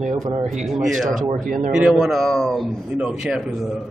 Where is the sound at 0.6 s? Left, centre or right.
Centre.